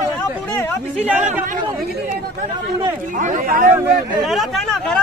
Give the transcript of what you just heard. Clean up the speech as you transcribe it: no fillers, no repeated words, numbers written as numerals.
आप बूढ़े, आप इसीलिए आना। गैरत है ना, गैरत।